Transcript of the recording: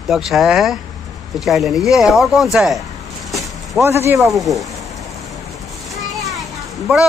दक्ष आया है पिचकारी लेने। ये है, और कौन सा है? कौन सा चाहिए बाबू को? बड़ा।